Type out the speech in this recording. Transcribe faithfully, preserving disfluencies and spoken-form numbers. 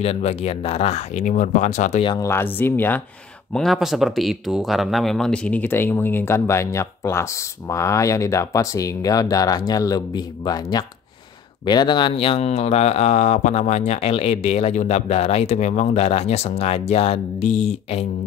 Bagian darah. Ini merupakan suatu yang lazim ya. Mengapa seperti itu? Karena memang di sini kita ingin menginginkan banyak plasma yang didapat sehingga darahnya lebih banyak. Beda dengan yang apa namanya L E D, laju endap darah, itu memang darahnya sengaja di